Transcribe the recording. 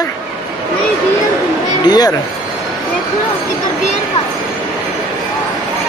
नहीं, dear. Dear. देख लो इधर डियर था।